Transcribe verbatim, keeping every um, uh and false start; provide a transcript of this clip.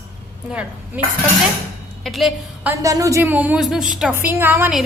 લેડો, mix કરી દે, એટલે અંદરનું જે મોમોઝનું સ્ટફિંગ આવે ને.